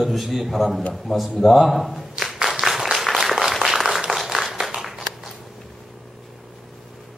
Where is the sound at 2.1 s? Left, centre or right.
Centre.